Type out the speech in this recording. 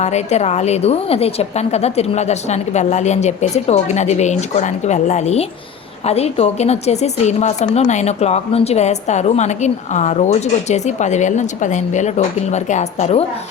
వారైతే రాలేదు. అదే చెప్పాను కదా తిరుమల దర్శనానికి వెళ్ళాలి అని చెప్పేసి టోకెన్ అది వేయించుకోవడానికి వెళ్ళాలి. అది టోకెన్ వచ్చేసి శ్రీనివాసంలో 9 o'clock నుంచి వేస్తారు. మనకి రోజుకి వచ్చేసి 10,000 నుంచి 15,000 టోకెన్ల వరకు వేస్తారు.